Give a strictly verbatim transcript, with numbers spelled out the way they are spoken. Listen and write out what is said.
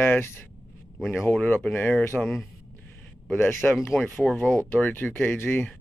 Fast when you hold it up in the air or something. But that seven point four volt thirty-two K G.